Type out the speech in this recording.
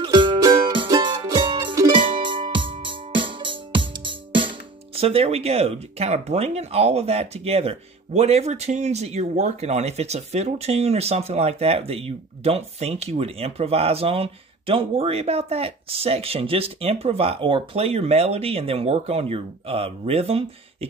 So there we go, kind of bringing all of that together. Whatever tunes that you're working on, if it's a fiddle tune or something like that that you don't think you would improvise on, don't worry about that section. Just improvise or play your melody and then work on your rhythm. It